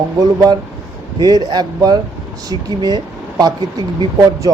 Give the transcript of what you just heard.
মঙ্গলবার ফের একবার সিকিমে প্রাকৃতিক বিপর্যয়।